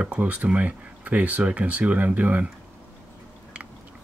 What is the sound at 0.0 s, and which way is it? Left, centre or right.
Speech, centre.